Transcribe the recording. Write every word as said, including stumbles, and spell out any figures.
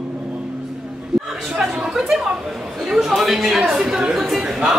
Je suis pas du bon côté, moi. Il est où Jean? Une minute. Je suis de l'autre côté.